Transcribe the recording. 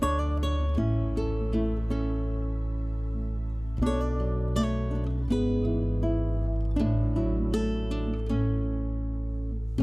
(no speech)